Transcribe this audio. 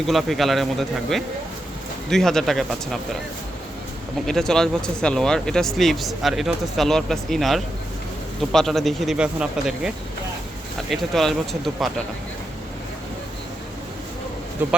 গোলাপি কালারের মধ্যে থাকবে, 2000 টাকায় পাচ্ছেন আপনারা। এবং এটা চলে আসবে হচ্ছে সালোয়ার, এটা স্লিভস, আর এটা হচ্ছে সালোয়ার প্লাস ইনার। দোপাট্টাটা দেখিয়ে দিবে এখন আপনাদেরকে। আর এটা চলে আসবে হচ্ছে দোপাট্টাটা।